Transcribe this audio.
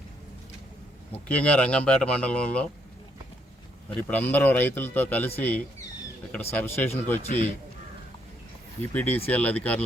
ముఖ్యంగా రంగంపేట మండలంలో మరి ఇప్పుడు అందరూ రైతులతో కలిసి ఇక్కడ సబ్స్టేషన్కి వచ్చి ఈపీడీసీఎల్ అధికారులు.